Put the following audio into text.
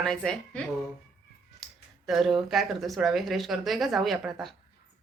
आणायचं आहे, हं? हो. तर काय करतोय, थोडा वेळ रेस्ट करतोय का जाऊया आपण आता?